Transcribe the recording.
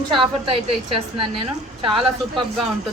ఆఫర్తో అయితే ఇచ్చేస్తున్నాను నేను. చాలా సూపర్గా ఉంటుంది.